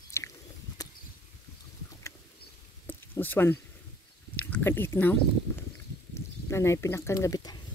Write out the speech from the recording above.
This one. I can eat now. Nanay pinakan gabit.